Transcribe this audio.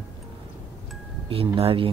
Y nadie.